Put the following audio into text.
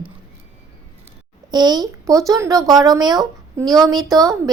এই প্রচণ্ড গরমেও নিয়মিত।